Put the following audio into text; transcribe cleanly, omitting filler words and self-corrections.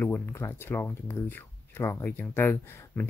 ខ្លួនខ្លាចឆ្លងជំងឺឆ្លងអីចឹងទៅមិន។